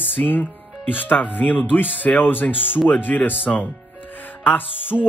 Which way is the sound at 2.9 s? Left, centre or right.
Left.